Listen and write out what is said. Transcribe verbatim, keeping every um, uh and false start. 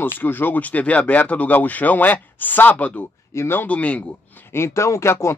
Que o jogo de T V aberta do Gauchão é sábado e não domingo. Então o que acontece?